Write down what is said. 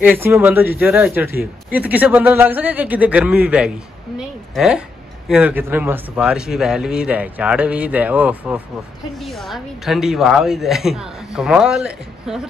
AC में बंदो जिच्चर है, इच्चर ठीक। इत किसे बंदे ने लग सके कि किते गर्मी भी पैगी? नहीं। हैं? ये तो कितने मस्त बारिश भी, वैल भी दे, झाड़ भी दे, ओफ, ओफ, ओफ। ठंडी हवा भी। ठंडी हवा भी दे। हाँ। कमाल है।